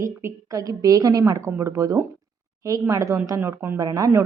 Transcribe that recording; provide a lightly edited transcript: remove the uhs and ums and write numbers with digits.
ಕ್ವಿಕ್ಕಾಗಿ ಬೇಗನೆ ಮಾಡ್ಕೊಂಬಿಡ್ಬೋದು. ಹೇಗೆ ಮಾಡೋದು ಅಂತ ನೋಡ್ಕೊಂಡು ಬರೋಣ.